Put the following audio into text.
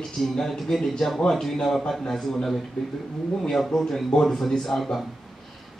Nga netugenda ejjambo oba tulina abapartners bonna whom we have brought on board for this album.